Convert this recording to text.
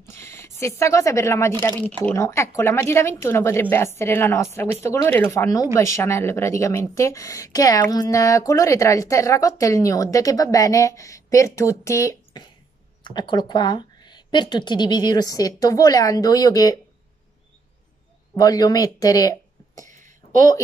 Stessa cosa per la matita 21. Ecco, la matita 21 potrebbe essere la nostra. Questo colore lo fanno Uba e Chanel praticamente, che è un colore tra il terracotta e il nude, che va bene per tutti, eccolo qua, per tutti i tipi di rossetto. Volendo, io che voglio mettere o